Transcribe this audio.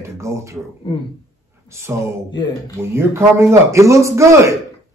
To go through. So when you're coming up, it looks good.